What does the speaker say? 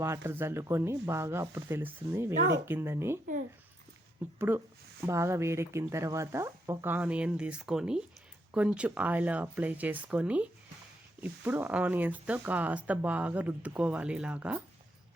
Water చల్లుకొని బాగా అప్పుడు తెలుస్తుంది వేడెక్కిందని. ఇప్పుడు బాగా వేడెక్కిన తర్వాత ఒక ఆనియన్ తీసుకొని కొంచెం ఆయిల్ అప్లై చేసుకొని ఇప్పుడు ఆనియన్స్తో కాస్త బాగా రుద్దుకోవాలి ఇలాగా.